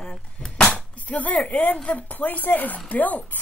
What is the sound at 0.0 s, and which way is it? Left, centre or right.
Cap gun, centre.